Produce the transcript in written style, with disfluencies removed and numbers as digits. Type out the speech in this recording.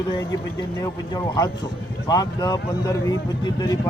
80, 95, 90, 95, 700, 5, 10, 15, 20, 25, 30.